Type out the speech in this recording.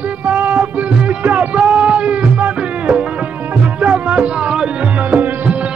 محفل شبای منی، تمنای منی.